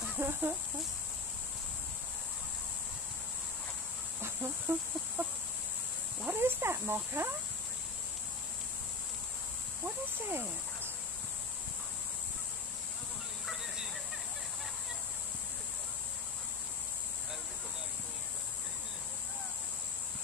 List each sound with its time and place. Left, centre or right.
0.2 s speech: right
4.2 s chicken: right
6.3 s snake: right
9.8 s cricket: right